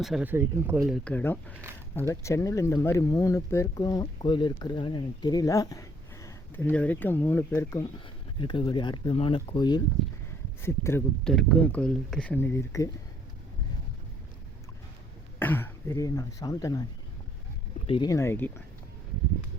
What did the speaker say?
சரஸ்வதிக்கும் கோயில் இருக்கிற இடம். ஆக சென்னையில் இந்த மாதிரி 3 பேருக்கும் கோயில் இருக்கிறதான்னு எனக்கு தெரியல. தெரிஞ்ச வரைக்கும் 3 பேருக்கும் இருக்கக்கூடிய அற்புதமான கோயில். சித்திரகுப்தருக்கும் கோயில் இருக்குது, சந்நிதி இருக்குது. பெரிய சாந்தநாயகி, பெரிய நாயகி.